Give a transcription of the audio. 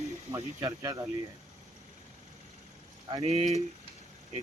माझी चर्चा झाली आहे आणि.